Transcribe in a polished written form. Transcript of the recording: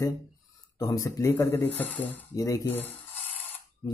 तो हम इसे प्ले करके देख सकते हैं। ये देखिए।